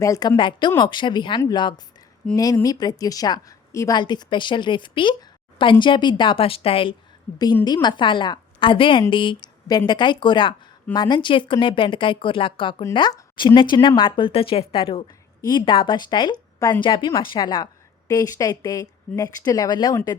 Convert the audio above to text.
Welcome back to Moksha Vihaan vlogs. నేను మీ ప్రత్యూష. ఇవాల్టి special recipe Punjabi dhaba style bhindi masala. అదే అండి, బెండకాయ కూర. మనం చేసుకునే బెండకాయ కూరలా కాకుండా చిన్న చిన్న మార్పులతో చేస్తారు ఈ దాబా స్టైల్ పంజాబీ మసాలా. టేస్ట్ అయితే నెక్స్ట్ లెవెల్లో ఉంటుంది.